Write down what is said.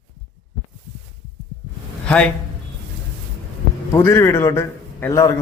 Hi, പുതിയൊരു വീഡിയോയിലോട്ട് എല്ലാവർക്കും.